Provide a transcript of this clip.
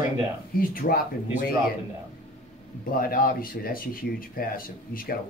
Down. He's dropping way He's dropping in. down. But obviously, that's a huge passive. He's got a